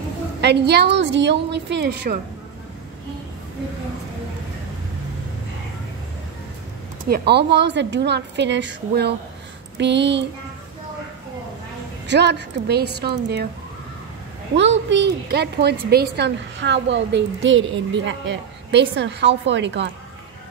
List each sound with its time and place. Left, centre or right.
0.4 s a woman's voice: right
7.1 s a woman's voice: right
12.1 s a woman's voice: right
14.5 s a woman's voice: right